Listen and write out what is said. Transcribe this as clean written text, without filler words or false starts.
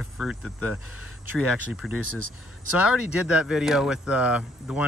Fruit that the tree actually produces. So I already did that video with the one.